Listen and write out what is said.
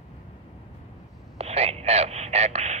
CSX.